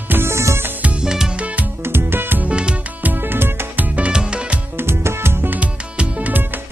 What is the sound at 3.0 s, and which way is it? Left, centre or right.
Music, right.